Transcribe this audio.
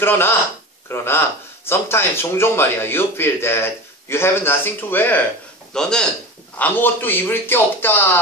그러나 sometimes 종종 말이야. You feel that you have nothing to wear. 너는 아무것도 입을 게 없다.